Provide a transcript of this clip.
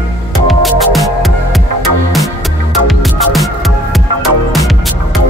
(no speech)